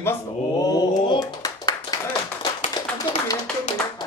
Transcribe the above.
ますと。おお。はい。一組ね、一組ね。